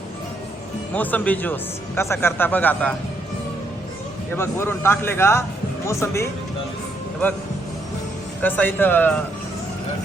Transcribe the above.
मोसंबी ज्यूस कसा करता बघ आता. हे बघ, वरून टाकले का मोसंबी. हे बघ कसा इथं.